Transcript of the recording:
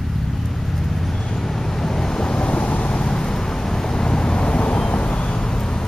(no speech)